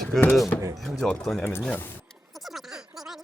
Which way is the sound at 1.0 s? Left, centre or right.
Centre.